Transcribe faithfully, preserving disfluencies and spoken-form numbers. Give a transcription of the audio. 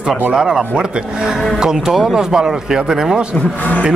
Extrapolar a la muerte. Con todos los valores que ya tenemos, en